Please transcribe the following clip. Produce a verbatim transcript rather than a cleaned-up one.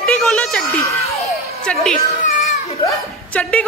चड्डी खोलो, चड्डी चड्डी चड्डी।